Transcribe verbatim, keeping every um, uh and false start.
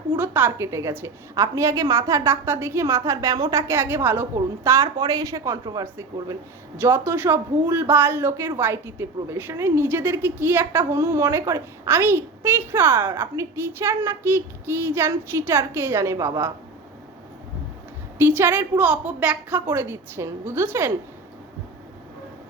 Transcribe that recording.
পুরো তার কেটে গেছে। আপনি আগে মাথার ডাক্তার দেখিয়ে মাথার ব্যামোটাকে আগে ভালো করুন, তারপরে এসে কন্ট্রোভার্সি করবেন। যত সব ভুল ভাল লোকের ওয়াইটিতে প্রবেশ, মানে নিজেদেরকে কি একটা হনু মনে করে। আমি টিচার, আপনি টিচার না কি কি জান চিটার কে জানে বাবা। টিচারের পুরো অপব্যাখ্যা করে দিচ্ছেন, বুঝেছেন?